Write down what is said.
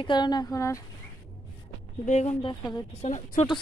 এই কারণে এখন আর বেগুন দেখা যাইতেছে না। ছোট।